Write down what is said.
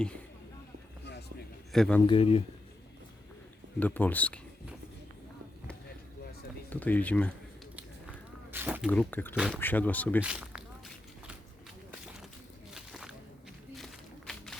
Ewangelię do Polski. Tutaj widzimy grupkę, która usiadła sobie.